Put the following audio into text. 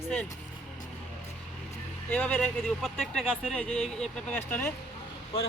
এভাবে রেখে দিব প্রত্যেকটা গাছের, এই যে এই পেঁপে গাছটারে। পরে।